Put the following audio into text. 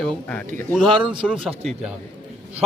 এবং উদাহরণস্বরূপ শাস্তি দিতে হবে।